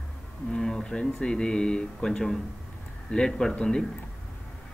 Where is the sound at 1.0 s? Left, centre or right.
Centre.